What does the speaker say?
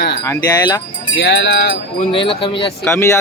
आणि द्यायला? द्यायला होऊन जाईल कमी जास्त. कमी.